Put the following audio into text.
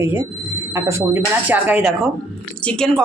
এই যে একটা সবজি বানাচ্ছি। আর গাই দেখো চিকেন।